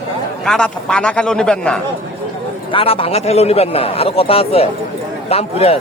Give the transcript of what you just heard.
কাটা পানা খাইলেও নিবেন না, কাটা ভাঙা থাকলেও নিবেন না। আরো কথা আছে, দাম ফুরে।